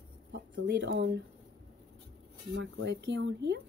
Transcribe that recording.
Pop the lid on the microwave kiln here.